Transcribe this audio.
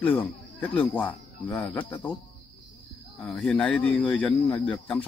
Chất lượng quả là rất là tốt. Hiện nay thì người dân được chăm sóc.